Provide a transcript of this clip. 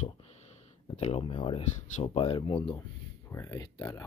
Entre los mejores sopas del mundo. Pues ahí está la.